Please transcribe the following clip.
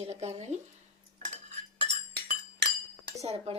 జీలకర్రని సరిపడా.